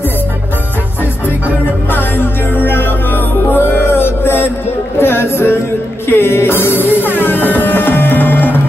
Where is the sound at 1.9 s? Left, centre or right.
Left.